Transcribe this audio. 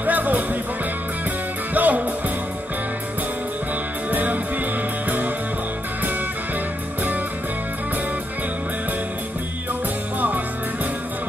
Therefore, people, don't let him be your boss. Well, if he be your boss, then he's